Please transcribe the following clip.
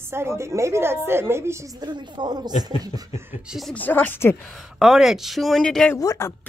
Exciting thing. Maybe that's it. Maybe she's literally falling asleep. She's exhausted. All that chewing today. What a